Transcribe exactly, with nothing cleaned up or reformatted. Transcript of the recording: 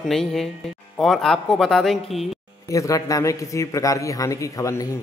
नहीं है। और आपको बता दें कि इस घटना में किसी भी प्रकार की हानि की खबर नहीं।